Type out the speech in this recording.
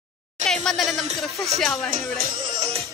കഴിയുമ്പോൾ തന്നെ നമുക്ക് റിഫ്രഷ് ആവാനിവിടെ.